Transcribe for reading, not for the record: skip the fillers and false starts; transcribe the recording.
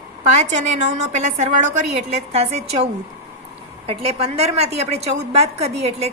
5 અને 9નો પહેલાં સરવાળો કરીએ એટલે થશે 14. એટલે 15માંથી આપણે 14 બાદ કરી દઈએ એટલે.